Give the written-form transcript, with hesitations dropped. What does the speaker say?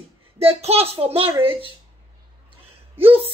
dey curse for marriage? You.